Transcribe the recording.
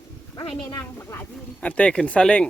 มาให้แม่นั่ง บักหลายืน อาเต้ขึ้นซาเล้ง